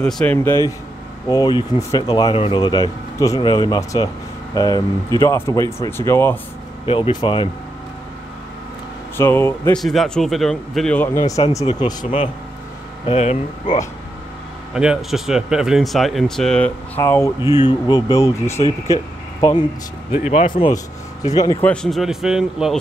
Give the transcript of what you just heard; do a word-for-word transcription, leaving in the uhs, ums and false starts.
The same day, or you can fit the liner another day. Doesn't really matter. Um, you don't have to wait for it to go off. It'll be fine. So this is the actual video, video that I'm gonna send to the customer. Um, and yeah, it's just a bit of an insight into how you will build your sleeper kit ponds that you buy from us. So if you've got any questions or anything, let us